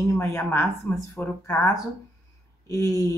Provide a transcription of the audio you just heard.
Mínima e a máxima, se for o caso. E.